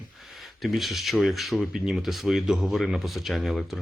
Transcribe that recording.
Тим більше, що якщо ви піднімете свої договори на постачання електроенергії,